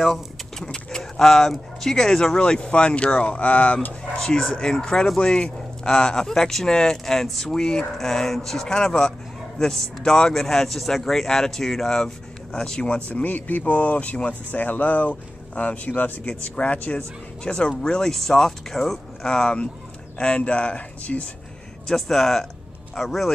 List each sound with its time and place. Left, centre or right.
0.0 s vehicle: centre
0.7 s speech: centre
4.2 s speech: centre
12.9 s speech: left
21.8 s speech: centre